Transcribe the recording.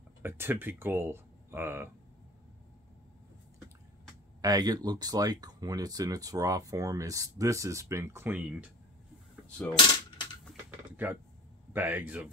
A typical agate looks like when it's in its raw form is this has been cleaned. So I've got bags of